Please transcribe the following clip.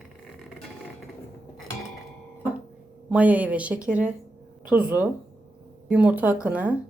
Mayayı ve şekeri, tuzu, yumurta akını.